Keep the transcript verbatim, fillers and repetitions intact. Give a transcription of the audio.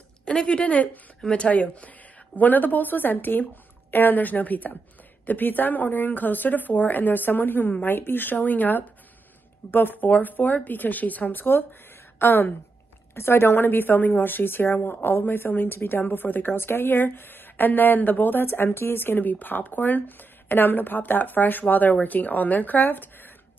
And if you didn't, I'm gonna tell you. One of the bowls was empty and there's no pizza. The pizza I'm ordering closer to four, and there's someone who might be showing up before four because she's homeschooled. Um, so I don't wanna be filming while she's here. I want all of my filming to be done before the girls get here. And then the bowl that's empty is gonna be popcorn, and I'm gonna pop that fresh while they're working on their craft.